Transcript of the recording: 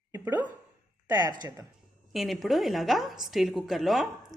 ఇప్పుడు తయారు చేద్దాం. నేను ఇప్పుడు ఇలాగా స్టీల్ కుక్కర్లో